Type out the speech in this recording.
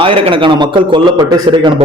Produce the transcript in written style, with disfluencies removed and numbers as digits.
ஆயிரக்கணக்கான மக்கள் கொல்லப்பட்டு சிறைக்கு.